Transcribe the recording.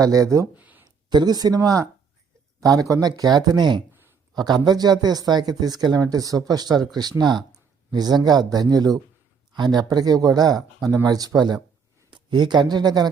లేదు. తెలుగు సినిమా దానికి ఉన్న ఖ్యాతిని ఒక అంతర్జాతీయ స్థాయికి తీసుకెళ్ళమంటే సూపర్ స్టార్ కృష్ణ నిజంగా ధన్యులు. ఆయన ఎప్పటికీ కూడా మనం మర్చిపోలేం. ఈ కంటెంట్ కనుక.